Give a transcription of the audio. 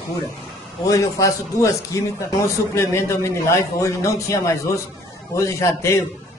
Cura. Hoje eu faço duas químicas, um suplemento da Omnilife, hoje não tinha mais osso, hoje já tenho.